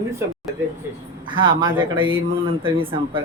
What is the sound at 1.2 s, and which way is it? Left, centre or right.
Speech, centre.